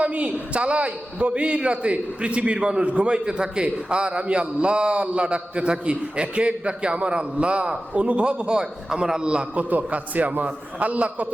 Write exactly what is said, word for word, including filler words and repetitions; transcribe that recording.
আমি চালাই, গভীর রাতে পৃথিবীর মানুষ ঘুমাইতে থাকে আর আমি আল্লাহ আল্লাহ ডাকতে থাকি। এক এক ডাকে আমার আল্লাহ অনুভব হয়, আমার আল্লাহ কত কাছে, আমার আল্লাহ কত।